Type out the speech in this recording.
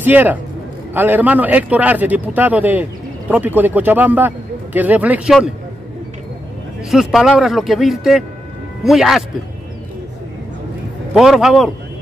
Quisiera al hermano Héctor Arce, diputado de Trópico de Cochabamba, que reflexione sus palabras, lo que virte, muy áspero. Por favor.